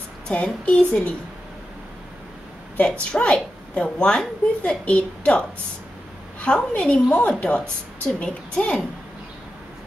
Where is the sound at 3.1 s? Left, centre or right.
Centre.